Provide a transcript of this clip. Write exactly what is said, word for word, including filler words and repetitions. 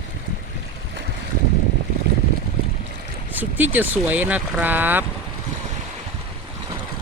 สุดที่จะสวยนะครับ